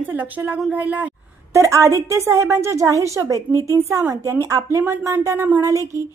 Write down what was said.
लक्ष लागून राहिलं आहे. तर आदित्य साहेबांच्या जाहीर सभेत नितीन सावंत यांनी आपले मत मांडताना म्हणाले की,